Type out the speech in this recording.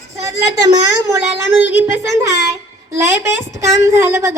ठरलं तर मग, मुलाला मुलगी पसंत आहे. लय बेस्ट काम झालं बघा.